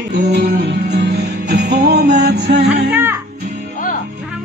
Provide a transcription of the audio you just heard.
Before my time. Oh.